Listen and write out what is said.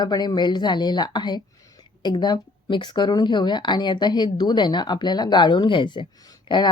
पूर्णपणे मेल्ट झालेला आहे. एकदा मिक्स करून घेऊया आणि आता हे दूध आहे ना आपल्याला गाळून घ्यायचं आहे, कारण.